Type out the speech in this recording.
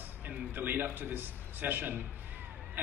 In the lead up to this session.